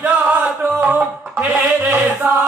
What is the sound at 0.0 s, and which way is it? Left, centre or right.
Music, right.